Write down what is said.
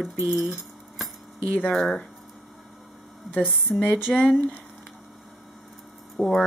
Be either the Smigin or